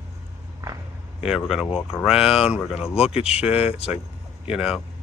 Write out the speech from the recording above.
Yeah, we're gonna walk around, we're gonna look at shit. It's like, you know.